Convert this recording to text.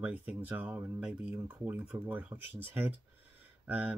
Way things are, and maybe even calling for Roy Hodgson's head.